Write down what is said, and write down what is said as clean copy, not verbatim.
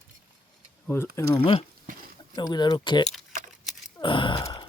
이놈을 여기다 이렇게.